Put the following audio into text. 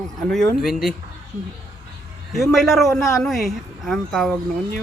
Ano yun? Duwende. Yung may laro na ano eh, ang tawag noon.